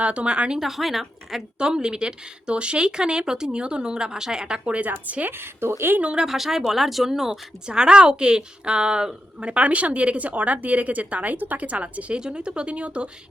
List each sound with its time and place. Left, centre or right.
0.0 s speech: right
0.6 s a woman's voice: centre
1.5 s speech: right
4.6 s a woman's voice: right
5.3 s a woman's voice: right
6.2 s speech: centre
7.7 s a woman's voice: right
12.1 s speech: right